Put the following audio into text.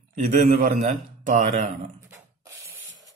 ഇത് എന്ന് പറഞ്ഞാൽ പാര ആണ്.